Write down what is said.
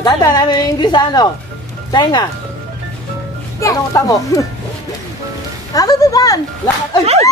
Dandan, ano yung English sa ano? Tenga. Anong tango? Ano to, Dan? Lakad. Ay!